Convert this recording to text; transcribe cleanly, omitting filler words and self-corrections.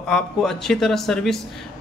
आपको अच्छी तरह सर्विस।